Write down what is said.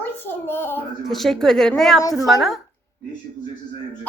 Bu senin. Teşekkür ederim. Ne yaptın bana? Ne iş yapılacaksa sen yapacaksın.